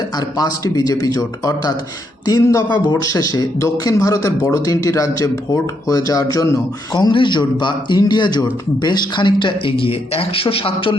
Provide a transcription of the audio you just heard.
আর 5টি বিজেপি জোট। অর্থাৎ 3 দফা ভোট শেষে দক্ষিণ ভারতের বড় তিনটি রাজ্যে ভোট হয়ে যাওয়ার জন্য কংগ্রেস জোট বা ইন্ডিয়া জোট বেশ খানিকটা এগিয়ে। 147।